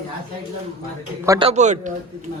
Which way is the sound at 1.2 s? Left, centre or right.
Centre.